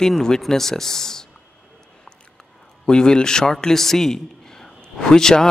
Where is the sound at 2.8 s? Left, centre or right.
Centre.